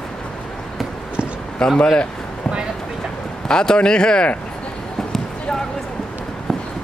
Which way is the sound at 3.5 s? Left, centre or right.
Left.